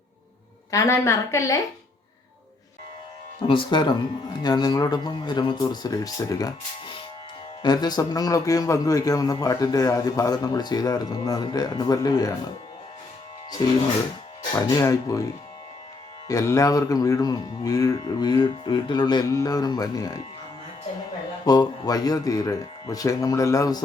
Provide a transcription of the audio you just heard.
കാണാൻ മറക്കല്ലേ. നമസ്കാരം, ഞാൻ നിങ്ങളോടൊപ്പം ഇരമത്തൂർ സുരേഷ് സരിക. നേരത്തെ സ്വപ്നങ്ങളൊക്കെയും പങ്കുവയ്ക്കാമെന്ന പാട്ടിന്റെ ആദ്യ ഭാഗം നമ്മൾ ചെയ്തായിരുന്നു. ഇന്ന് അതിന്റെ അനുപല്ലവിയാണ് ചെയ്യുന്നത്. പനിയായിപ്പോയി എല്ലാവർക്കും, വീട്ടിലുള്ള എല്ലാവരും പനിയായി. അപ്പോൾ വയ്യ തീരെ. പക്ഷേ നമ്മളെല്ലാ ദിവസവും.